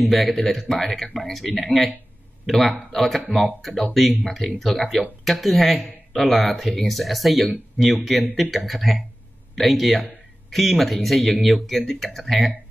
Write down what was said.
Về cái tỷ lệ thất bại thì các bạn sẽ bị nản ngay, đúng không ạ? Đó là cách một, cách đầu tiên mà Thiện thường áp dụng. Cách thứ hai đó là Thiện sẽ xây dựng nhiều kênh tiếp cận khách hàng. Để anh chị ạ, khi mà Thiện xây dựng nhiều kênh tiếp cận khách hàng.